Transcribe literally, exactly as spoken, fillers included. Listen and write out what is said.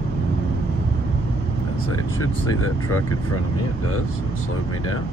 I say it should see that truck in front of me. It does. It slowed me down.